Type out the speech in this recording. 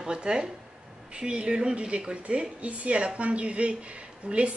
Bretelle, puis le long du décolleté, ici à la pointe du V, vous laissez.